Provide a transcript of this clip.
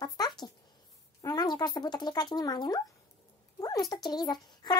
Подставки. Она, мне кажется, будет отвлекать внимание. Ну, главное, чтобы телевизор хорошо.